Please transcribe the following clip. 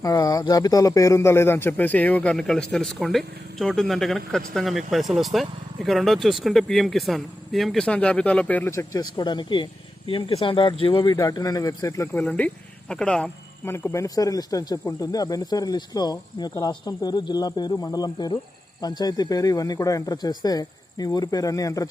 జాబితాలో పేరుందా లేదా అని చెప్పేసి ఏఓ గారిని కలిసి తెలుసుకోండి. చోటు ఉందంటే కనుక ఖచ్చితంగా మీకు పైసలు వస్తాయి. ఇక రెండోది చూసుకుంటే పిఎం కిసాన్. పిఎం కిసాన్ జాబితాలో పేర్లు చెక్ చేసుకోవడానికి pmkisan.gov.in అనే వెబ్సైట్లోకి వెళ్ళండి. అక్కడ మనకు బెనిఫిషరీ లిస్ట్ అని చెప్పి ఉంటుంది. ఆ బెనిఫిషరీ లిస్ట్లో మీ యొక్క రాష్ట్రం పేరు, జిల్లా పేరు, మండలం పేరు, పంచాయతీ పేరు ఇవన్నీ కూడా ఎంటర్ చేస్తే మీ ఊరి పేరు అన్నీ ఎంటర్.